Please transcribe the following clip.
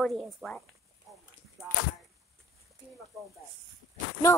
Is wet. Oh my god. Give me my phone back. No.